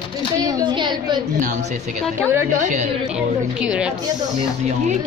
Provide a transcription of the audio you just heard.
नाम से इसे कहते हैं। क्यूरेट्स।